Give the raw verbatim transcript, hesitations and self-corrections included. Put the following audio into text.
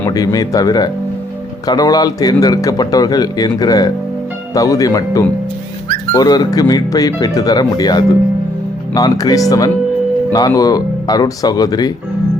முடியுமே தவிர, கடவுளால் தேர்ந்தெடுக்கப்பட்டவர்கள் என்கிற தகுதி மட்டும் ஒருவருக்கு மீட்பை பெற்றுத்தர முடியாது. நான் கிறிஸ்தவன், நான் ஒரு அருட் சகோதரி.